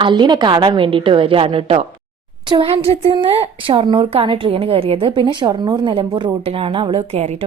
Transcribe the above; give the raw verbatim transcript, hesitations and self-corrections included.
അല്ലിനെ കാണാൻ വേണ്ടിയിട്ട് വരികയാണ് കേട്ടോ. ട്രിവാൻഡ്രത്ത് നിന്ന് ഷൊർണൂർക്കാണ് ട്രെയിൻ കയറിയത്. പിന്നെ ഷൊർണൂർ നിലമ്പൂർ റൂട്ടിനാണ് അവൾ കയറിയിട്ട്.